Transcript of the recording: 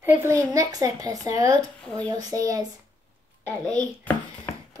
Hopefully in the next episode, all you'll see is Ellie.